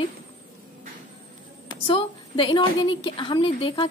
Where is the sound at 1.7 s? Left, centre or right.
Left.